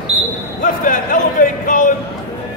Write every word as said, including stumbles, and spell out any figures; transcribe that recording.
Lift that, elevate, Colin.